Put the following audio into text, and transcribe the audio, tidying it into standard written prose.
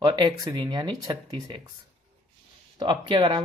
और x दिन यानी 36x। तो अब क्या करा?